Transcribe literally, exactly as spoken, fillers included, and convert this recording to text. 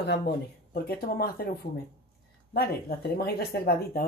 Los gambones, porque esto vamos a hacer un fumet. Vale, las tenemos ahí reservaditas.